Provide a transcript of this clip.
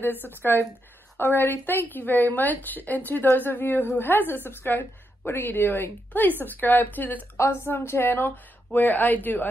That subscribed already, thank you very much. And to those of you who hasn't subscribed, what are you doing? Please subscribe to this awesome channel where I do